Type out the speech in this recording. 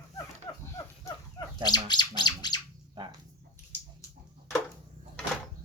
จะมาน้ำนะตา